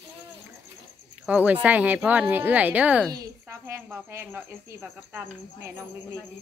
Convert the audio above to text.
ขออวยไส้ให้พรให้เอื้อยเด้อ สาวแพงบ่าวแพงเนาะ FC บ่าวกัปตัน แม่น้องลิงลิง